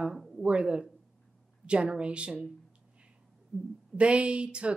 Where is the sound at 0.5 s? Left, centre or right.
Right.